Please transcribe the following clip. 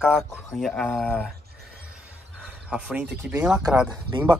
Caco, a frente aqui bem lacrada, bem bacana.